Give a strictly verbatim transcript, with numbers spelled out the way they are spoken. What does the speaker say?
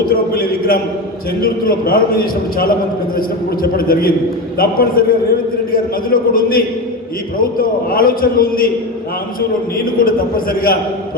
జ్యోతిరావు పూలే విగ్రహం చందుర్తిలో ప్రారంభం చేసినప్పుడు చాలా మంది పెద్దలు వచ్చినప్పుడు కూడా చెప్పడం జరిగింది. తప్పనిసరిగా రేవంత్ రెడ్డి గారి మదిలో కూడా ఉంది, ఈ ప్రభుత్వం ఆలోచనలో ఉంది. ఆ అంశంలో నేను కూడా తప్పనిసరిగా.